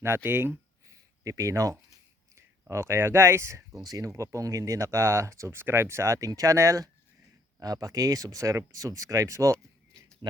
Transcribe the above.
Nating pipino. O kaya guys, kung sino pa pong hindi naka-subscribe sa ating channel, paki-subscribe po.